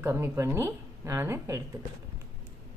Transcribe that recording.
கம்மி பண்ணி நான் எடுத்துக்கிறேன்.